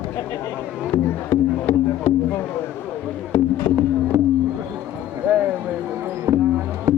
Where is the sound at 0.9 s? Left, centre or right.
Left.